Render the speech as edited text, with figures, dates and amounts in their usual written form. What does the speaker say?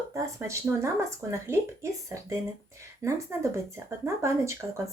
Та смачну намазку на хліб із сардини. Нам знадобиться одна баночка.